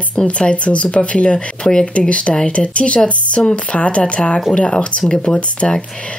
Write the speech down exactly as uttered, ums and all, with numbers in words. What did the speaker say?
Zeit so super viele Projekte gestaltet. T-Shirts zum Vatertag oder auch zum Geburtstag.